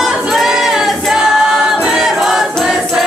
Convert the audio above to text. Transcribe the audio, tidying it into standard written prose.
Розвеся.